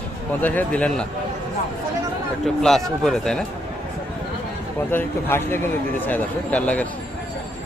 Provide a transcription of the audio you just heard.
50-এ দিলেন না, একটু প্লাস উপরে, তাই না? 50 একটু ভাসলে কিন্তু দিতে চাই দর্শক, 4 লাখের।